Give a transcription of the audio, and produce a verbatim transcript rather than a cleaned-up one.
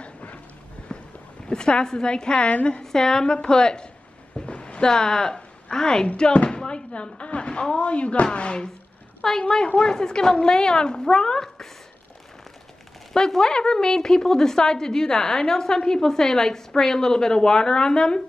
As fast as I can, Sam put the, I don't like them at all, you guys. Like, my horse is gonna lay on rocks. Like, whatever made people decide to do that? I know some people say, like, spray a little bit of water on them.